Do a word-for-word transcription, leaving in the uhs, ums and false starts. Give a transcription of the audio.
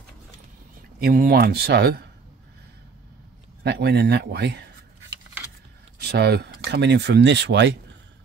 In one, so that went in that way. So coming in from this way,